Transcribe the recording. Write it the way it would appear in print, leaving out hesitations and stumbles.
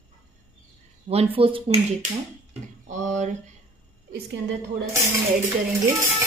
1/4 spoon जितना। और इसके अंदर थोड़ा सा हम ऐड करेंगे।